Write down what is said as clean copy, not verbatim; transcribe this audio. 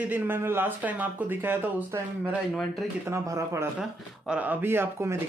दिन मैंने last time आपको दिखाया था, उस टाइम मेरा इन्वेंट्री कितना भरा पड़ा था, और अभी आपको मैं।